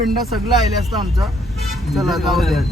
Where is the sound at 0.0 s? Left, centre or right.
Centre.